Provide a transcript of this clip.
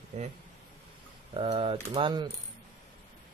Nih. Cuman.